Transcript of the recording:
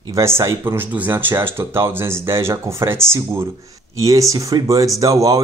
E vai sair por uns R$ 200 total, 210 já com frete seguro. E esse FreeBuds da Huawei